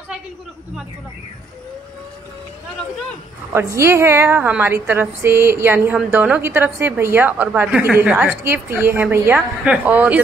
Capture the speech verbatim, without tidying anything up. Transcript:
और ये है हमारी तरफ से, यानी हम दोनों की तरफ से भैया और भाभी के लिए लास्ट गिफ्ट। ये है भैया। और।